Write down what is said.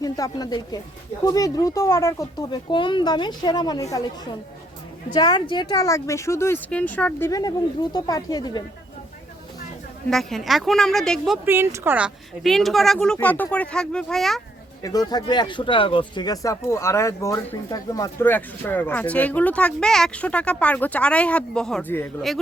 কিন্তু আপনাদেরকে খুবই দ্রুত অর্ডার করতে হবে, কম দামে সেরা মানের কালেকশন। যার যেটা লাগবে শুধু স্ক্রিনশট দিবেন এবং দ্রুত পাঠিয়ে দিবেন। দেখেন, এখন আমরা দেখব প্রিন্ট করা। প্রিন্ট করাগুলো কত করে থাকবে ভাইয়া? এগুলো থাকবে 100 টাকা গজ, ঠিক আছে আপু? 2.5 হাত বহরের প্রিন্ট থাকবে মাত্র 100 টাকা গজ। আচ্ছা, এগুলো থাকবে 100 টাকা পার গজ, 2.5 হাত বহর। জি, এগুলো।